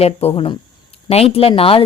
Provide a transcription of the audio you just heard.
போகணும். நைட்டில் 4.